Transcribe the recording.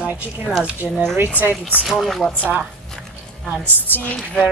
My chicken has generated its own water and steamed very.